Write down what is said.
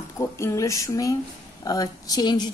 आपको इंग्लिश में चेंज।